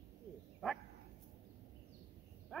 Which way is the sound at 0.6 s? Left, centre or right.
Centre.